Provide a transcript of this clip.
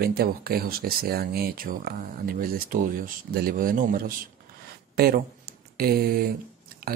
20 bosquejos que se han hecho a nivel de estudios del libro de Números, pero